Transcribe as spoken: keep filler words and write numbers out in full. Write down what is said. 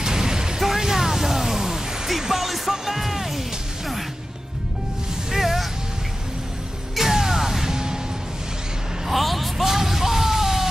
Tornado! Die bal is van mij! Ja. Ja! Hand van God!